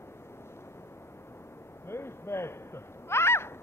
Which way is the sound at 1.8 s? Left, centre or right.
Left.